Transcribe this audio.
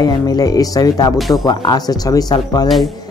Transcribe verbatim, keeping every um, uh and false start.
में मिले इस सभी ताबूतों को आज से छब्बीस साल पहले।